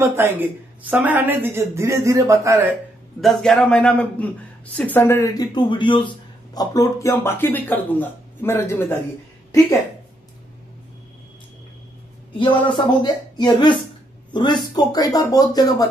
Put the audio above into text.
बताएंगे, समय आने दीजिए, धीरे धीरे बता रहे। 10-11 महीना में 682 वीडियोस अपलोड किया, बाकी भी कर दूंगा, मेरा जिम्मेदारी है, ठीक है। ये वाला सब हो गया। ये रिस्क को कई बार बहुत जगह।